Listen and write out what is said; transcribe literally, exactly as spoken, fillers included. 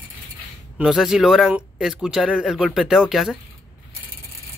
No sé si logran escuchar el, el golpeteo que hace.